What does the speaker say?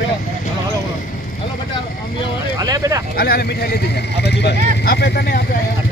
હાલે બેટા, હાલે હાલે, મીઠાઈ લીધી છે. આપે તને આપે.